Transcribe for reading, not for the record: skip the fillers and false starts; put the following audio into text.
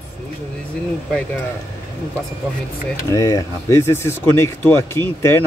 Sujo, às vezes ele não pega, não passa corrente certo. É, às vezes esses conector aqui interno.